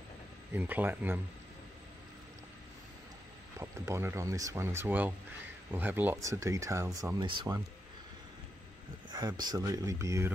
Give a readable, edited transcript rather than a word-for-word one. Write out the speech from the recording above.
In platinum. Pop the bonnet on this one as well. We'll have lots of details on this one. Absolutely beautiful.